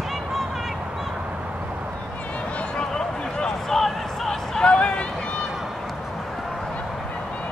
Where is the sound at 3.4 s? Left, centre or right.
Centre.